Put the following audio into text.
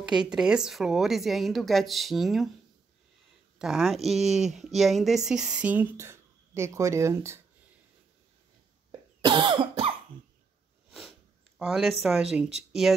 Coloquei três flores e ainda o gatinho, tá? E ainda esse cinto decorando. Olha só, gente. E